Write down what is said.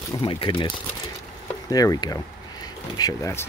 Oh my goodness. There we go. Make sure that's